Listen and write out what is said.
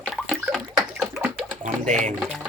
หอมแดง จ้า